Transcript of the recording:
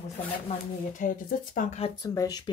Wenn man eine geteilte Sitzbank hat zum Beispiel.